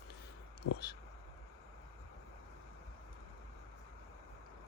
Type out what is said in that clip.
Ось.